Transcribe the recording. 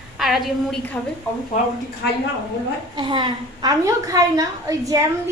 আর আজকে মুড়ি খাবে। আমি পাউরুটি খাই না, অম্বল হয়। হ্যাঁ, আমিও খাই না, ওই জ্যাম।